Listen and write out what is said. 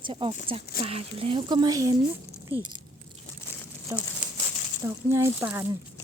จะออกจากป่าอยู่แล้วก็มาเห็นพี่ ดอกใหญ่ปาน